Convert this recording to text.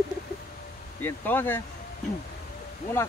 Y entonces, una